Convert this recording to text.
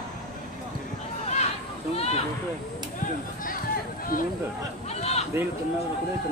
전국 교도소의 임원들 내일 끝나고 그래서.